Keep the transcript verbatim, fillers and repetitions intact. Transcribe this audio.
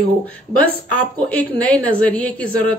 हो, बस आपको एक नए नजरिए की जरूरत।